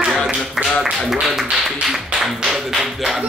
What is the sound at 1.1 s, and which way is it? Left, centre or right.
Speech, centre.